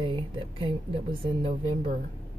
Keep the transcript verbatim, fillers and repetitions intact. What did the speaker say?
That came, that was in November.